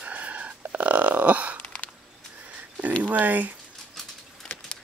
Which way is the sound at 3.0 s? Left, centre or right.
Right.